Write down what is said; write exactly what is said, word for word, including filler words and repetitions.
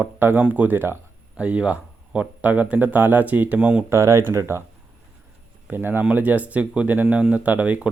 ഒട്ടകം കുതിര. അയ്യവാ, ഒട്ടകത്തിന്റെ തല ചീറ്റുമ്പോൾ മുട്ടാരായിട്ടുണ്ട് കേട്ടോ. പിന്നെ നമ്മൾ ജസ്റ്റ് കുതിരനെ ഒന്ന് തടവി.